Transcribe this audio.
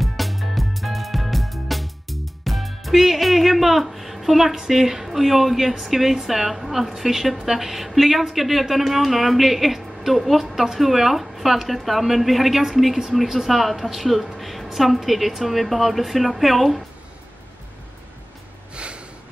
Vi är hemma på Maxi och jag ska visa er allt vi köpte. Det blir ganska dyrt denna månaden, det blir 1 och 8 tror jag för allt detta. Men vi hade ganska mycket som liksom så här tagit slut samtidigt som vi behövde fylla på.